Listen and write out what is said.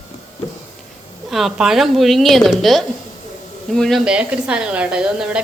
പഴം പുഴുങ്ങിയതുണ്ട്. ഇത് മുഴുവൻ ബേക്കറി സാധനങ്ങളാട്ടോ. ഇതൊന്നും ഇവിടെ.